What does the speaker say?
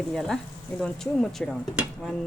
ಇದೆಯಲ್ಲ, ಇದೊಂಚೂರು ಮುಚ್ಚಿಡೋಣ. ಒಂದು.